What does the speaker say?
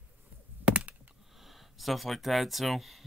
Stuff like that. So.